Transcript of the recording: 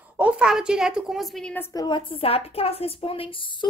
Ou fala direto com as meninas pelo WhatsApp, que elas respondem super.